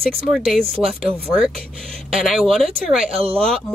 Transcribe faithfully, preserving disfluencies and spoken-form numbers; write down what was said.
Six more days left of work, and I wanted to write a lot more.